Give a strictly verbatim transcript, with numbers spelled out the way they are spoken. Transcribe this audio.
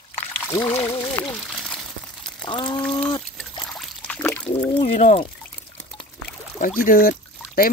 โอ้โห ปาด โอ้ยพี่น้อง ปลาขี้เดือดเต็ม